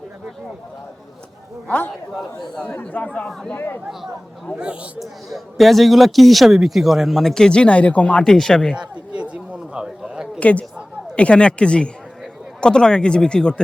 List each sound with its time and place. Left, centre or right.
1.6 s speech: left
2.6 s speech: centre
3.2 s speech: centre
4.5 s a man's voice: centre
4.9 s a man's voice: centre
8.2 s speech: centre
8.7 s a sound: centre
10.4 s speech: centre